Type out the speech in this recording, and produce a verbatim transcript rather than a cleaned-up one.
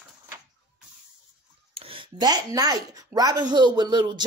That night, Robin Hood with Little John.